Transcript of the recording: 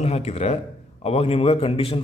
ಹಾಕಿದ್ರೆ ಅವಾಗ ನಿಮ್ಗೆ ಕಂಡೀಷನ್.